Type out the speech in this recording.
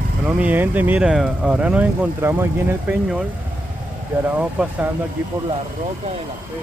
Bueno, mi gente, mira, ahora nos encontramos aquí en el Peñol y ahora vamos pasando aquí por la Roca de la Fe.